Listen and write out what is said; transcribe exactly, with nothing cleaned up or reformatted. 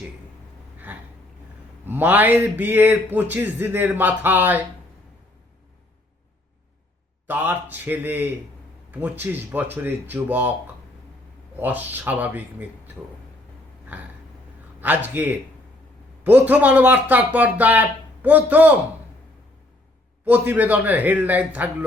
হ্যাঁ, মায়ের বিয়ের পঁচিশ দিনের মাথায় তার ছেলে পঁচিশ বছরের যুবক অস্বাভাবিক মৃত্যু। হ্যাঁ, আজকে প্রথম আলো বার্তার পর্দায় প্রথম প্রতিবেদনের হেডলাইন থাকলো।